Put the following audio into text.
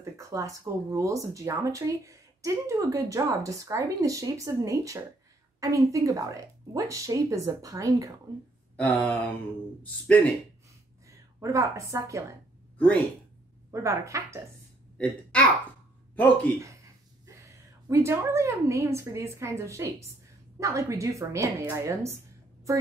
The classical rules of geometry didn't do a good job describing the shapes of nature. I mean, think about it. What shape is a pine cone? Spinny. What about a succulent? Green. What about a cactus? Ow! Pokey. We don't really have names for these kinds of shapes. Not like we do for man-made items. For